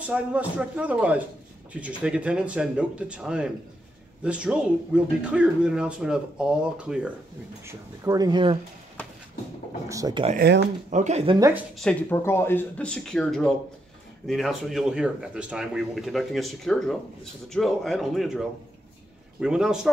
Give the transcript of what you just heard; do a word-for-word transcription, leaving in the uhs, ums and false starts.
Side unless directed otherwise. Teachers take attendance and note the time. This drill will be cleared with an announcement of all clear. Let me make sure I'm recording here. Looks like I am. Okay, the next safety protocol is the secure drill. In the announcement you'll hear, at this time we will be conducting a secure drill. This is a drill and only a drill. We will now start.